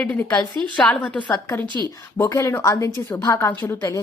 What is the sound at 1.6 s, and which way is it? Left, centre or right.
Speech, right.